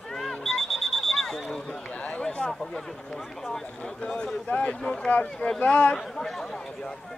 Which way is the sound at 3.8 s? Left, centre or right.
Centre.